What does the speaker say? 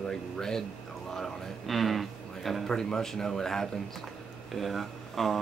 Like read a lot on it. Like I pretty much know what happens. Yeah.